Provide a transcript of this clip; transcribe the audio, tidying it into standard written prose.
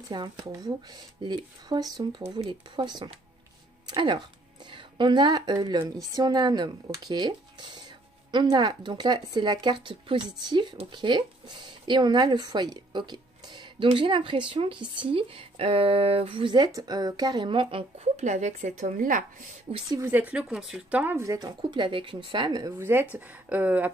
Pour vous les poissons, pour vous les poissons. Alors, on a l'homme. Ici, on a un homme, ok. On a, donc là, c'est la carte positive, ok. Et on a le foyer, ok. Donc, j'ai l'impression qu'ici, vous êtes carrément en couple avec cet homme-là. Ou si vous êtes le consultant, vous êtes en couple avec une femme, vous êtes